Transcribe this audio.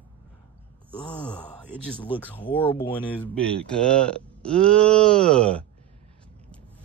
Ugh, it just looks horrible in this bitch, cuz. Ugh.